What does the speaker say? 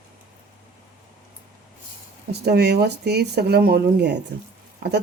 मस्त व्यवस्थित सगळं मळून घ्यायचं. आता.